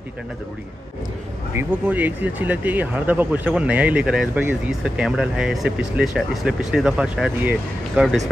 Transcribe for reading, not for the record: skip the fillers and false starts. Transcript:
करना ज़रूरी है। वीवो को मुझे एक चीज़ अच्छी लगती है कि हर दफ़ा कुछ ना कुछ नया ही लेकर आया। इस बार ये ज़ीस का कैमरा लाया है, इसलिए पिछली दफ़ा शायद ये कर्व डिस्प्ले।